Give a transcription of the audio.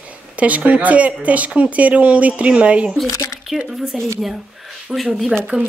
Tens que meter 1,5 litro. J'espère que vous allez bien. Aujourd'hui, comme